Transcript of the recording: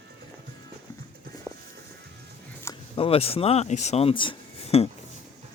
Весна і сонце.